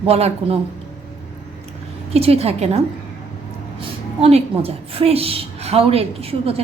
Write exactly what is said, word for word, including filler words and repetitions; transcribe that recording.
বলার কোনো কিছুই থাকে না। অনেক মজা, ফ্রেশ হাওড়ের কিশোরগঞ্জের।